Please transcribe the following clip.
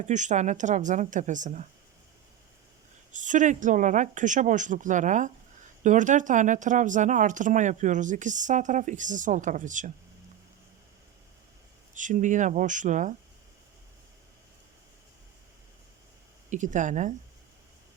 3 tane trabzanın tepesine. Sürekli olarak köşe boşluklara dörder tane trabzanı artırma yapıyoruz. İkisi sağ taraf, ikisi sol taraf için. Şimdi yine boşluğa iki tane.